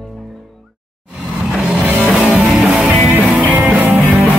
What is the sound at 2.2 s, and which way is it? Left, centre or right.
Music, right.